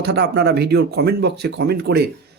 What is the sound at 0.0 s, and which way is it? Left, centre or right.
Speech, right.